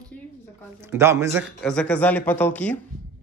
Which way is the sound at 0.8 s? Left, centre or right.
Centre.